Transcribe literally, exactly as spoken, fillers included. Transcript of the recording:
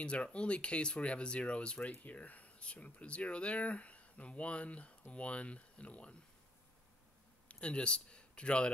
Means our only case where we have a zero is right here. So we're gonna put a zero there, and a one, a one, and a one. And just to draw that